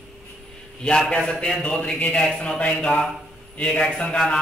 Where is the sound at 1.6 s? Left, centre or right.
Left.